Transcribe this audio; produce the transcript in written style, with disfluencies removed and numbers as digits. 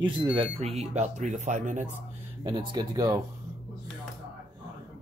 Usually let it preheat about 3 to 5 minutes, and it's good to go.